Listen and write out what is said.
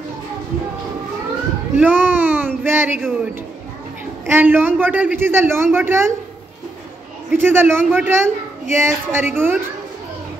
Long, very good. And long bottle, which is the long bottle? Which is the long bottle? Yes, very good.